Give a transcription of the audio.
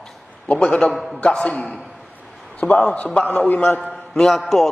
Lebih pado gasi. Sebab nok wi nerako.